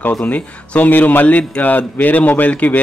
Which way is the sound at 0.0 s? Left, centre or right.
Left.